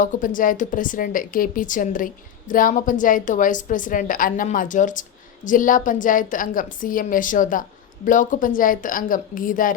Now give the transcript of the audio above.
Block panchayat president KP Chandri, ഗ്രാമപഞ്ചായത്ത് vice president Annamma George, ജില്ലാ പഞ്ചായത്ത് അംഗം CM Yashoda, block panchayat അംഗം ഗീത.